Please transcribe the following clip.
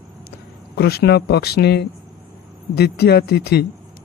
કૃષ્ણ પક્ષની દ્વિતીયા તિથિ.